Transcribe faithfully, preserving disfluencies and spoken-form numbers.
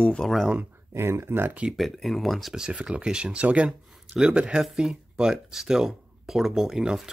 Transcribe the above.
Move around and not keep it in one specific location. So again, a little bit hefty, but still portable enough.